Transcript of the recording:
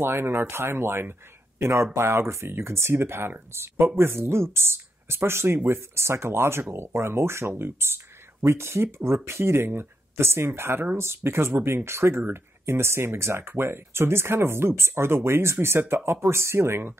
Line in our timeline, in our biography, you can see the patterns. But with loops, especially with psychological or emotional loops, we keep repeating the same patterns because we're being triggered in the same exact way. So these kind of loops are the ways we set the upper ceiling.